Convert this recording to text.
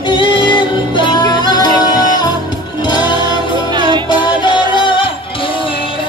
Cinta, namun apa daya.